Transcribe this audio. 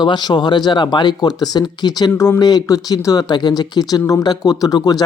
বা শহরে যারা বাড়ি করতেছেন, কিচেন রুম নিয়ে একটু চিন্তিত থাকেন যে কিচেন রুমটা কতটুকু।